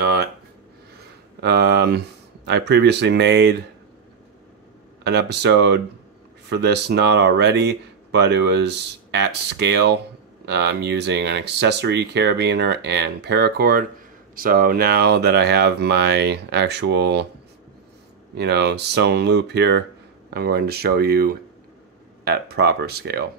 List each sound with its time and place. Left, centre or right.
0.0 s a sound: right
1.4 s speech: right
5.0 s speech: right
18.3 s speech: right